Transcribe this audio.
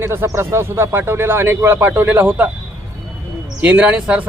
तसा प्रस्ताव सुद्धा पाठवलेला, अनेक वेळा पाठवलेला होता. केंद्र आणि.